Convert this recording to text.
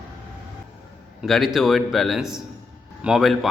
গাড়িতে wait balance, mobile.